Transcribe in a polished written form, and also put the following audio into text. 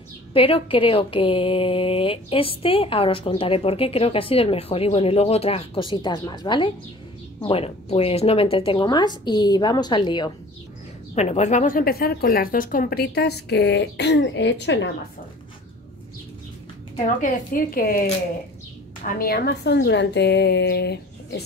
Pero creo que este, ahora os contaré por qué, creo que ha sido el mejor. Y bueno, y luego otras cositas más, ¿vale? Bueno, pues no me entretengo más y vamos al lío. Bueno, pues vamos a empezar con las dos compritas que he hecho en Amazon. Tengo que decir que a mi Amazon durante